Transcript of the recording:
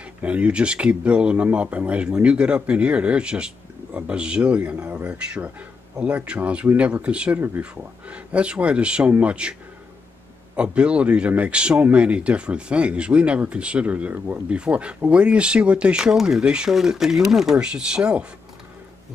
And you just keep building them up. And when you get up in here, there's just a bazillion of extra electrons we never considered before. That's why there's so much ability to make so many different things we never considered it before. But wait do you see what they show here. They show that the universe itself.